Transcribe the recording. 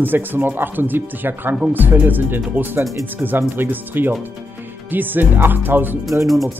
678 Erkrankungsfälle sind in Russland insgesamt registriert. Dies sind 8.900.